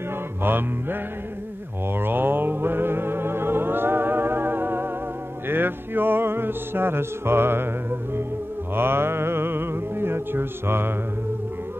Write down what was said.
Monday, or always. If you're satisfied, I'll be at your side.